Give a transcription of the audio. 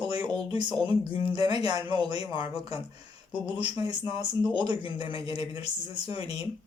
Olayı olduysa onun gündeme gelme olayı var bakın. Bu buluşma esnasında o da gündeme gelebilir, size söyleyeyim.